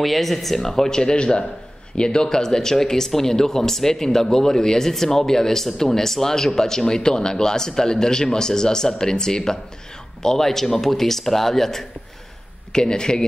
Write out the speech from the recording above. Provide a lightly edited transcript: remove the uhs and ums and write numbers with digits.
U jezicima. Hoće reći da je dokaz da je čovjek ispunjen Duhom Svetim da govori u jezicima. Objave se tu ne slažu, pa ćemo i to naglasiti, ali držimo se za sad principa. Ovaj ćemo put ispravljati Kenneth Hagin.